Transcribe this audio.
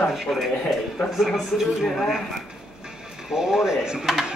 これいたずらするんじゃない。これ。